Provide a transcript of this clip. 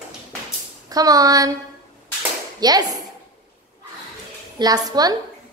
Come on. Yes. Last one.